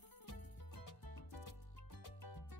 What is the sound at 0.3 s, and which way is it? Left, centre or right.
Music, left.